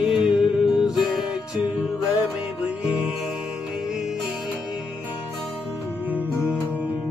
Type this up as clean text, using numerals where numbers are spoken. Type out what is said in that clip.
Music to let me bleed.